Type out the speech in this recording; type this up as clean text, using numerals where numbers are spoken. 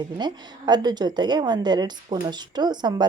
ಇದ್ದೀನಿ. ಅದ್ರ ಜೊತೆಗೆ ಒಂದೆರಡು ಸ್ಪೂನಷ್ಟು ಸಾಂಬಾರು.